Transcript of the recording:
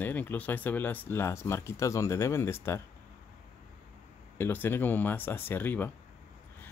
Incluso ahí se ven las marquitas donde deben de estar. Y los tiene como más hacia arriba.